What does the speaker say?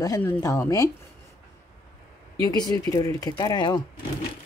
해놓은 다음에 유기질 비료를 이렇게 깔아요.